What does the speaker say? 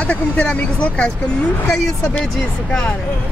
Nada como ter amigos locais, porque eu nunca ia saber disso, cara.